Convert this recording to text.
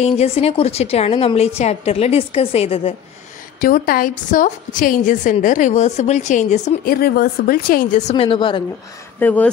ചേഞ്ചസിനെ കുറിച്ചിട്ടാണ് നമ്മൾ ഈ ചാപ്റ്ററിൽ ഡിസ്കസ് ചെയ്തത്. Two types of changes ഉണ്ട്, റിവേഴ്സിബിൾ ചേഞ്ചസും ഇറിവേഴ്സിബിൾ ചേഞ്ചസും എന്ന് പറഞ്ഞു.